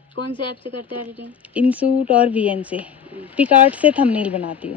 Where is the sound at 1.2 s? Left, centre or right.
Centre.